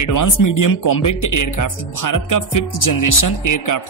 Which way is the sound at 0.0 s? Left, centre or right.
Left.